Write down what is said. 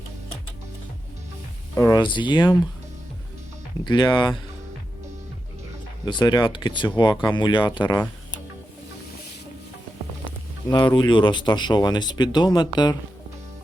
Роз'єм для зарядки цього акумулятора. На рулю розташований спідометр.